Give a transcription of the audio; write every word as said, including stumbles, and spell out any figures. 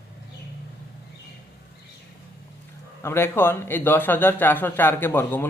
আমরা এখন এই দশ হাজার চারশো চারকে বর্গমূল।